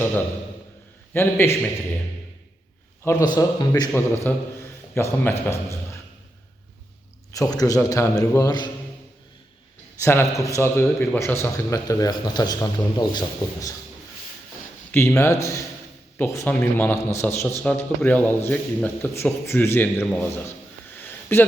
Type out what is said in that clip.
Aşağıdadır. Yəni 5 metriyə. Hardasa 15 kvadrata yaxın mətbəximiz var. Çox gözəl təmiri var. Sənəd kupçadır. Birbaşa asan xidmətlə və yaxud notarius kontorunda alqı-satqı olunacaq. Qiymət 90 min manatla satışa çıxardılıb. Real alıcıya qiymətdə çox cüzi endirim olacaq. Bizə.